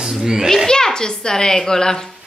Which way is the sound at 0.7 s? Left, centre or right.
Left.